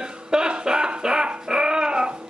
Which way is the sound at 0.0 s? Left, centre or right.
Centre.